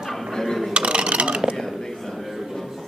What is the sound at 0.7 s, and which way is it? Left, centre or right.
Mechanisms, right.